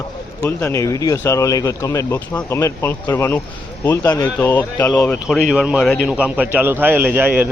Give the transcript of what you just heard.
ભૂલતા નહીં. વિડીયો સારો લાગ્યો તો કમેન્ટ બોક્સમાં કમેન્ટ પણ કરવાનું ભૂલતા નહીં. તો ચાલો, હવે થોડી જ વારમાં હરાજીનું કામકાજ ચાલુ થાય એટલે જાય.